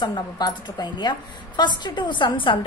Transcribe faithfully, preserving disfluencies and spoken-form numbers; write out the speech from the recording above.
நம்ம பார்த்துட்டு இருக்கோம் இல்லையா? First two sums.